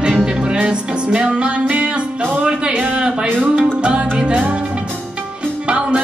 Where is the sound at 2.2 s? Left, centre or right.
Right.